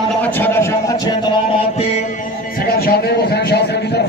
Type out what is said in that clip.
اچھا نشہ، اچھے انتظامات تے سید شاہ زیب حسین شاہ صاحب دی طرف۔